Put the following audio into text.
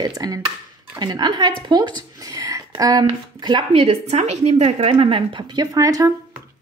Jetzt einen Anhaltspunkt. Klapp mir das zusammen. Ich nehme da gleich mal meinen Papierfalter.